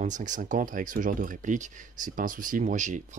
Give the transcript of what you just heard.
45-50 avec ce genre de réplique, c'est pas un souci. Moi j'ai